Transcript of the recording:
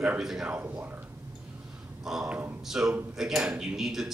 Everything out of the water. So again, you need to